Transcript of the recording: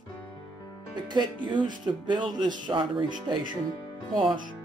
The kit used to build this soldering station costs